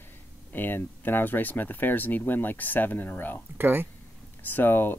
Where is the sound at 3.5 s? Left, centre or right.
Right.